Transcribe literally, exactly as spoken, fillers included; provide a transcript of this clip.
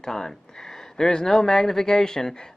Time. There is no magnification.